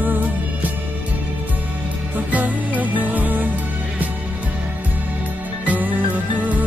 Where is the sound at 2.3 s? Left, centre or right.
Right.